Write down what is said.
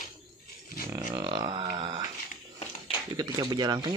Wah. Yuk kita coba jalankan.